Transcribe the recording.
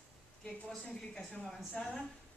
¿Qué cosa es glicación avanzada?